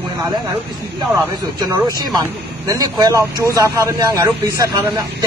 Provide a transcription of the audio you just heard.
ဝင်လာလဲ ငါတို့ပစ္စည်းပျောက်တာပဲဆို ကျွန်တော်တို့ရှေ့မှာ နှစ်နှစ်ခွဲလောက် စူးစမ်းထားသမျှ ငါတို့ပေးဆက်ထားသမျှ။